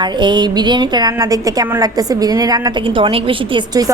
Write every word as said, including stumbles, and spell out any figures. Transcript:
আর এই বিরিয়ানিটা রান্না দেখতে কেমন লাগতেছে? বিরিয়ানি রান্নাটা কিন্তু অনেক বেশি টেস্ট হয়েছে।